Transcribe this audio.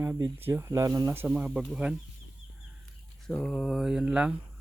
Video, lalo na sa mga baguhan. So yun lang.